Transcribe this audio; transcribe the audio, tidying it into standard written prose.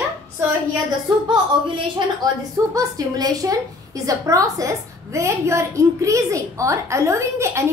So here the superovulation or the superstimulation is a process where you are increasing or allowing the animal